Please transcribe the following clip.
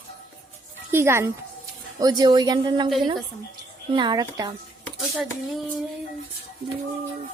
কি গান? ওই যে ওই গানটার নাম কি যেন? না, আর একটা। ও সাজনি।